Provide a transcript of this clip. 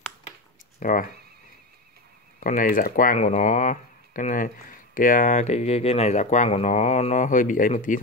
Rồi. Con này dạ quang của nó, cái này dạ quang của nó hơi bị ấy một tí.